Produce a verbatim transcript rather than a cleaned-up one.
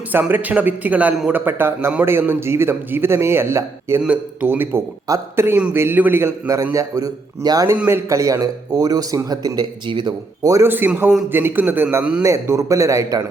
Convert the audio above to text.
സംരക്ഷണ ഭിത്തികളാൽ മൂടപ്പെട്ട നമ്മുടെയൊന്നും ജീവിതം ജീവിതമേ അല്ല എന്ന് തോന്നിപ്പോകും. അത്രയും വെല്ലുവിളികൾ നിറഞ്ഞ ഒരു ഞാണിന്മേൽ കളിയാണ് ഓരോ സിംഹത്തിന്റെ ജീവിതവും. ഓരോ സിംഹവും ജനിക്കുന്നത് നന്നേ ദുർബലരായിട്ടാണ്.